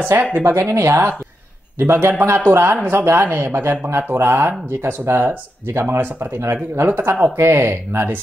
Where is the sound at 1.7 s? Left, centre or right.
Right.